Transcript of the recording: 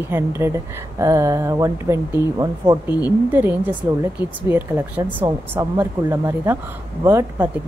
100, 120, 140 இந்த ரேஞ்சஸில் உள்ள kids wear collection. So சம்மருக்குள்ள மாதிரி தான். வேர்ட் பார்த்திங்கன்னா.